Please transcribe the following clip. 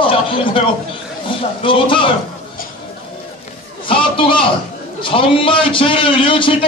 진짜 아픕니다요. 좋다. 사또가 정말 죄를 뉘우칠 때.